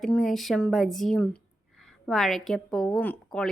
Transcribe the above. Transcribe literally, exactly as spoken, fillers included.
അതിന് ശേഷം ബജിയും വാഴയ്ക്കപ്പവും.